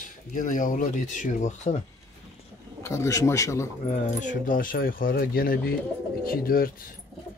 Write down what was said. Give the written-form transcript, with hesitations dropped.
Gene yavrular yetişiyor baksana. Kardeş maşallah. Şurada aşağı yukarı gene bir 2, 4.